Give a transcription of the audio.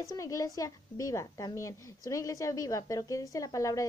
Es una iglesia viva también, es una iglesia viva, pero ¿qué dice la palabra de